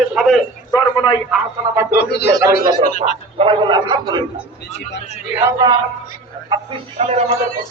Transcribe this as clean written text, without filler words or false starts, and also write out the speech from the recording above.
হবে চরমোনাই আহসানাবাদ রফিকিয়া কামিল মাদ্রাসা। সবাই বলে আলহামদুলিল্লাহ। 2026 সালের আমাদের।